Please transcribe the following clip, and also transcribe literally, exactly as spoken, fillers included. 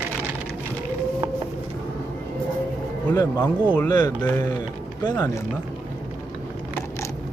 원래 망고 원래 내 팬 아니었나?